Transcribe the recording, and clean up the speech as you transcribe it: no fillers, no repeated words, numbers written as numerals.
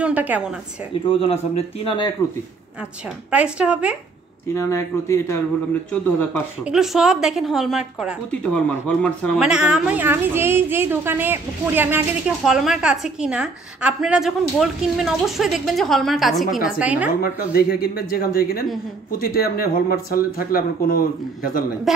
ওজনটা কেমন আছে? এটা ওজন আছে আপনার 3 আনা 1 রতি। আচ্ছা, প্রাইসটা হবে 3 আনা 1 রতি, এটা হলো আপনার 14,500। এগুলো সব দেখেন হলমার্ক করা, প্রতিটা হলমার্ক, হলমার্ক ছাড়া মানে আমি যেই দোকানে করি আমি আগে দেখি হলমার্ক আছে কিনা। আপনারা যখন গোল্ড কিনবেন অবশ্যই দেখবেন যে হলমার্ক আছে কিনা, তাই না? হলমার্কটা দেখে কিনবেন, যেখান থেকে কিনেন প্রতিটাই আপনি হলমার্ক থাকলে আপনার কোনো ভেজাল নাই।